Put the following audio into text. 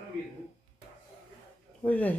Pois é.